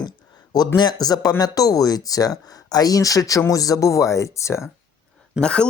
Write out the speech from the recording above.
Одне запам'ятовується, а інше чомусь забувається. Нахили.